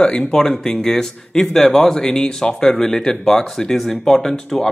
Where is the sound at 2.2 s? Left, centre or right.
Left.